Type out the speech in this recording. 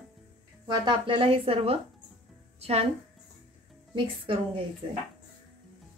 व आता आपल्याला हे सर्व छान मिक्स करून घ्यायचं आहे.